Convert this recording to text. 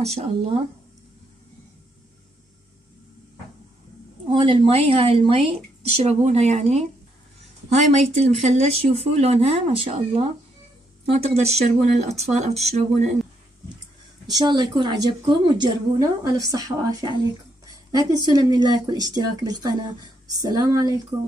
ما شاء الله. هون المي، هاي المي تشربونها يعني، هاي مية المخلل، شوفوا لونها ما شاء الله. ما تقدر تشربونها للأطفال أو تشربونها. إن شاء الله يكون عجبكم وتجربونه، وألف صحة وعافية عليكم. لا تنسونا من اللايك والاشتراك بالقناة. والسلام عليكم.